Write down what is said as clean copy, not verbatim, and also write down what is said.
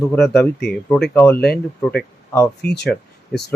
করার দাবিতে "Protect our land, protect our future".